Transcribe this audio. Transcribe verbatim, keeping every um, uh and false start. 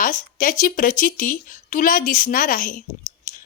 त्याची प्रचिती तुला दिसणार आहे.